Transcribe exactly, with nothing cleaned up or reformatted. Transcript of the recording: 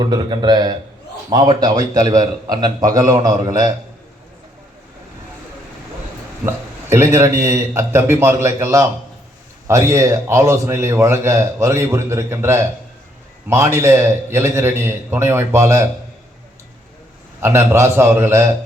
கொண்டிருக்கின்ற மாவட்ட அவைத்தலைவர் அண்ணன் பகலவன் அவர்களை, இளைஞரணி அத்தம்பிமார்களுக்கெல்லாம் அரிய ஆலோசனைகளை வழங்க வருகை புரிந்திருக்கின்ற மாநில இளைஞரணி துணை அமைப்பாளர் அண்ணன் ராசா அவர்களை.